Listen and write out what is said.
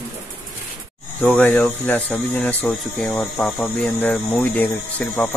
तो गाइस अब फिलहाल सभी जने सो चुके हैं और पापा भी अंदर मूवी देख रहे, सिर्फ पापा।